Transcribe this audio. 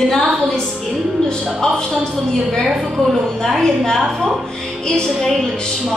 Je navel is in, dus de afstand van je wervelkolom naar je navel is redelijk smal.